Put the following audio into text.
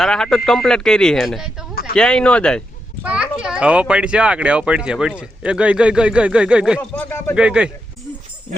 તારા હાટું જ કમ્પ્લીટ કરી છે ને, ક્યાંય ન જાય. હવે પડશે આગળ, હવે પડશે, પડશે. એ ગઈ ગઈ ગઈ ગઈ ગઈ ગઈ ગઈ ગઈ ગઈ.